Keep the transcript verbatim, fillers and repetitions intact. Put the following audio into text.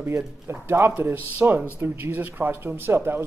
to be adopted as sons through Jesus Christ to himself. That was